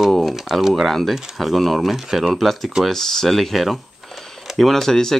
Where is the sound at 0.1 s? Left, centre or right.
Centre.